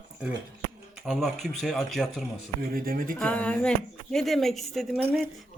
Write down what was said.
Evet. Allah kimseye aç yatırmasın. Öyle demedik yani. Amin. Ne demek istedi Mehmet?